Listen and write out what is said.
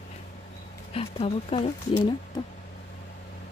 봐볼까요? 얘는 또.